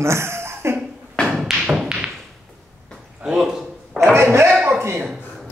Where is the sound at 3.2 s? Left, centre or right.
Centre.